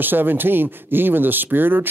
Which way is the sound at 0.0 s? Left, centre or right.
Right.